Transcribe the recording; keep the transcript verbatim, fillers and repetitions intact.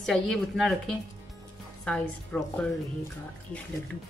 चाहिए उतना रखें, साइज़ प्रॉपर रहेगा एक लड्डू।